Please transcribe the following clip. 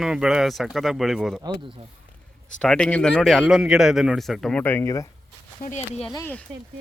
ಬೆಳೆ ಸಖತ್ತಾಗಿ ಬೆಳಿಬೋದು. ಹೌದು ಸರ್. ಸ್ಟಾರ್ಟಿಂಗಿಂದ ನೋಡಿ, ಅಲ್ಲೊಂದು ಗಿಡ ಇದೆ ನೋಡಿ ಸರ್, ಟೊಮೊಟೊ ಹೆಂಗಿದೆ. ನೋಡಿ, ಅದು ಎಲೆ ಎಷ್ಟು ಹೆಲ್ತಿ.